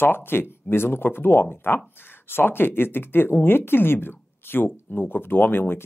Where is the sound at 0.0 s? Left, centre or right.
Left.